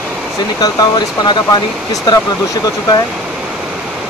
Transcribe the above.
से निकलता हुआ रिस्पना का पानी किस तरह प्रदूषित हो चुका है।